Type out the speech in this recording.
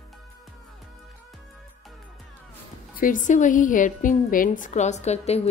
फिर से वही hair pin bends cross करते हुए।